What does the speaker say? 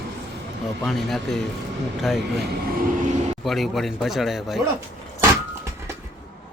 હવે પાણી નાખી ઉઠાઈ જોઈએ, ઉપાડી ઉપાડીને પછાડે ભાઈ.